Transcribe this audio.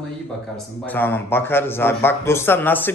İyi bakarsın. Bayağı. Tamam, bakarız abi. Bak dostlar, nasıl.